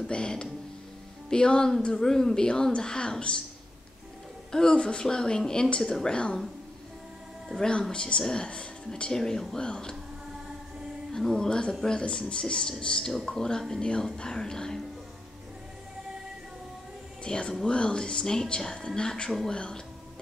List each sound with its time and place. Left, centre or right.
0.0 s speech: centre
4.5 s speech: centre
7.9 s speech: centre
11.1 s speech: centre
17.2 s speech: centre